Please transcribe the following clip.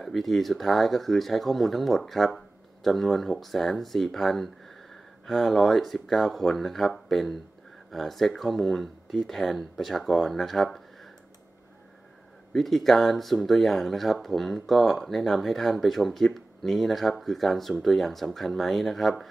วิธีสุดท้ายก็คือใช้ข้อมูลทั้งหมดครับจำนวน 604,519 คนนะครับ เป็นเซตข้อมูลที่แทนประชากรนะครับ วิธีการสุ่มตัวอย่างนะครับ ผมก็แนะนำให้ท่านไปชมคลิปนี้นะครับ คือการสุ่มตัวอย่างสำคัญไหมนะครับ